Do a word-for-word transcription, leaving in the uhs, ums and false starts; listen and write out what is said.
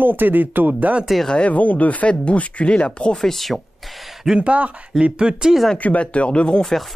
Montée des taux d'intérêt vont de fait bousculer la profession. D'une part, les petits incubateurs devront faire